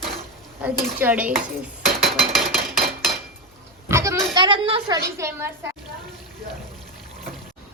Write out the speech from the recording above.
હજી ચડે છે. આ તો મને તરત ન સડી જાય મરસા.